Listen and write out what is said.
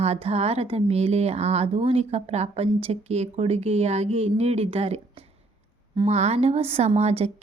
ಆಧಾರದ ಮೇಲೆ ಆಧುನಿಕ ಪ್ರಪಂಚಕ್ಕೆ ಕೊಡುಗೆಯಾಗಿ ನೀಡಿದ್ದಾರೆ. ಮಾನವ ಸಮಾಜಕ್ಕೆ.